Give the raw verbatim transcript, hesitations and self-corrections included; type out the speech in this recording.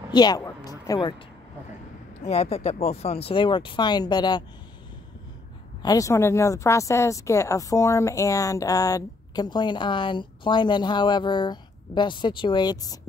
Yeah, it worked. It worked. It worked. Okay. Yeah, I picked up both phones, so they worked fine. But uh, I just wanted to know the process, get a form, and uh, complain on Plyman, however best situates.